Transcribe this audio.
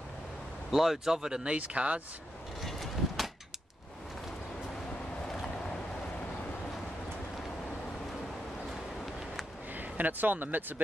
Loads of it in these cars. And it's on the Mitsubishi.